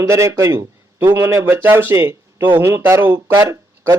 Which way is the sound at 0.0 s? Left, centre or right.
Right.